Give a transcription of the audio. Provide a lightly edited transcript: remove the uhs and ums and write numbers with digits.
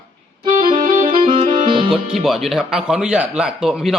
ผมกดคีย์บอร์ดอยู่นะครับเอาขออนุญาตลากโต๊ะมาพี่น้อง